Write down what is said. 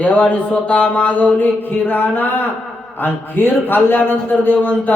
देवाने स्वतः मागवली खीर आणा आणि खीर खाल्ल्यानंतर देव म्हणतात.